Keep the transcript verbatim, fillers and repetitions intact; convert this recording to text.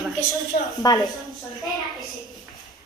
Que son, sol, Vale. Que son soltera e se.